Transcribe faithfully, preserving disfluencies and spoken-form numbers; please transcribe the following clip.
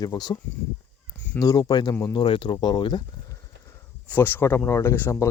Box ನೂರು ರೂಪಾಯಿಂದ ಮುನ್ನೂರೈವತ್ತು ರೂಪಾಯಿ ಹೋಗಿದೆ. ಫಸ್ಟ್ ಕ್ವಾಲಿಟಿ ಟೊಮೆಟೊ ಒಳಗೆ ಶಂಬರ್.